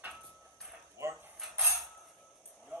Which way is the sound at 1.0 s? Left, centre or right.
Right.